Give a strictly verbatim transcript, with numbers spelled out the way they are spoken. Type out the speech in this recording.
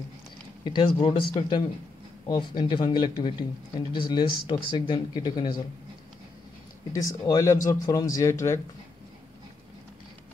It has broad spectrum of antifungal activity and it is less toxic than ketoconazole. It is well absorbed from G I tract.